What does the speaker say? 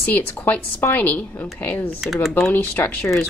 See, it's quite spiny, okay? There's sort of a bony structure as